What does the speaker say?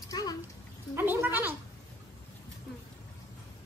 Ở Mỹ không có cái này.